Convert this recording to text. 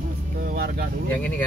Ke warga dulu. Yang ini kan?